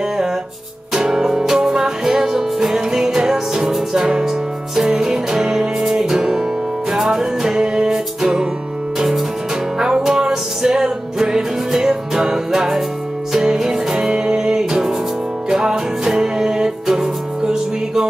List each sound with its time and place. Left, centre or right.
0.9 s music: centre
9.8 s music: centre